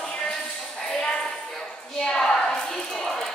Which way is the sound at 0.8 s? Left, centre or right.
Centre.